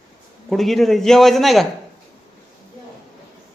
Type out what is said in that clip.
कुठे गेली रे? जेवायचं नाही का?